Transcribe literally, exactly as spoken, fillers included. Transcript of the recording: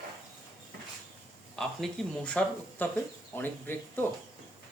আপনি কি মশার উত্তাপে অনেক বিরক্ত?